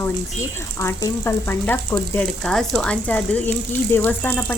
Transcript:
ಒಂಜಿ ಟೆಂಪಲ್ ಪಂಡ ಕೊಡ್ಯಡ್ಕ. ಸೊ ಅಂಚಾದ್ ಎಂಕ್ ಈ ದೇವಸ್ಥಾನ.